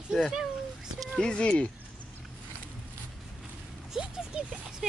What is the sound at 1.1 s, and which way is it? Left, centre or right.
Speech, left.